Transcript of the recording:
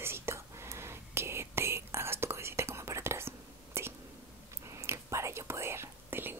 Necesito que te hagas tu cabecita como para atrás, sí, para yo poder delinear.